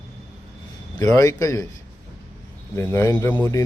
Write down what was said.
ગ્રહ એક જ હોય છે. એટલે નરેન્દ્ર મોદી.